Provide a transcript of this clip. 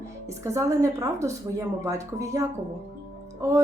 і сказали неправду своєму батькові Якову. Ой,